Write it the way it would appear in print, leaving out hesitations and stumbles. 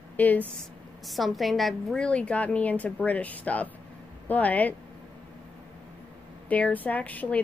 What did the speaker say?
Is something that really got me into British stuff, but there's actually